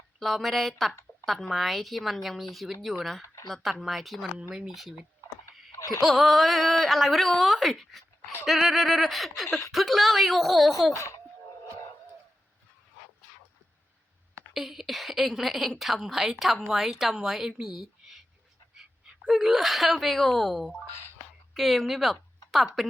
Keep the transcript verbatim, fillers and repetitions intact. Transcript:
เราไม่ได้ตัดตัดไม้ที่มันยังมีชีวิตอยู่นะ เราตัดไม้ที่มันไม่มีชีวิต ถือโอ้ยอะไรวะเนี่ยโอ้ย เดี๋ยวเดี๋ยวเดี๋ยวเดี๋ยวเพิ่งเริ่มเองโอ้โหโอ้โห เองเองนะเองจำไว้จำไว้จำไว้ไอ้หมี เพิ่งเริ่มเองโอ้โห เกมนี่แบบปรับเป็น